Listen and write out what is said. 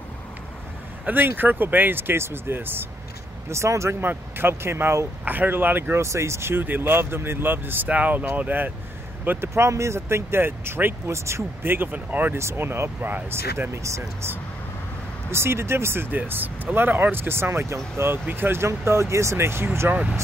I think Kurt Cobain's case was this. The song Drink My Cup came out. I heard a lot of girls say he's cute. They loved him. They loved his style and all that. But the problem is, I think that Drake was too big of an artist on the uprise, if that makes sense. You see, the difference is this. A lot of artists can sound like Young Thug because Young Thug isn't a huge artist.